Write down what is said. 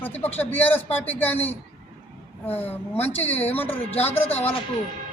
ప్రతిపక్ష బీఆర్ఎస్ పార్టీకి కానీ మంచి ఏమంటారు జాగ్రత్త వాళ్ళకు.